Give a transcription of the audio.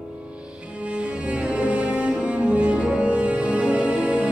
(no speech)